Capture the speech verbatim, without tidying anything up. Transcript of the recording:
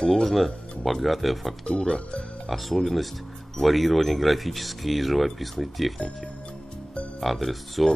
Сложная, богатая фактура, особенность варьирования графической и живописной техники. Андрес Цорн.